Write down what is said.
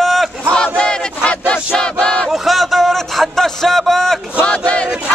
وخاضر تحدى الشبك، وخاضر تحدى الشبك، وخاضر.